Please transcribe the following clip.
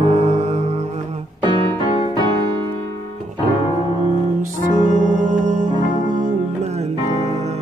O Somandla.